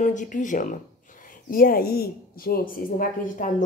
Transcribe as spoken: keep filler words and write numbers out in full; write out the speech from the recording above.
De pijama. E aí, gente, vocês não vão acreditar no